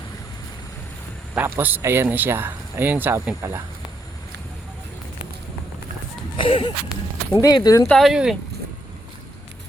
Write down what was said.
Tapos, ayan na siya. Ayun sa amin pala. Hindi, doon tayo eh.